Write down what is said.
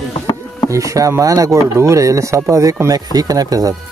E chamar na gordura ele só pra ver como é que fica, né, pesado?